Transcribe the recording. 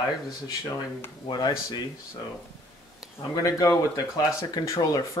This is showing what I see, so I'm going to go with the classic controller first.